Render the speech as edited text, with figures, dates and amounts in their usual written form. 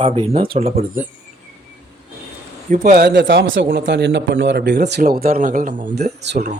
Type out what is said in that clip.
அப்படின்னு சொல்லப்படுது. இப்போ இந்த தாமச குணத்தான் என்ன பண்ணுவார் அப்படிங்கிற சில உதாரணங்கள் நம்ம வந்து சொல்கிறோம்.